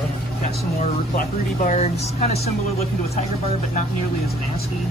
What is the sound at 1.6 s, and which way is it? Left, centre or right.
Speech, left.